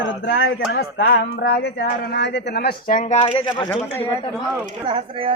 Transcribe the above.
రుద్రాయ చ నమస్తామ్రాయ చారణాయ చ నమః శంగాయ చ పశుపతయే చ నమో సహస్రయ.